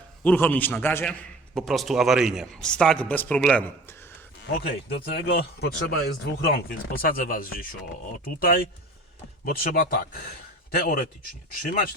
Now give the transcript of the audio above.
Uruchomić na gazie, po prostu awaryjnie. Stack bez problemu. Ok, do tego potrzeba jest dwóch rąk, więc posadzę Was gdzieś o tutaj, bo trzeba tak, teoretycznie trzymać.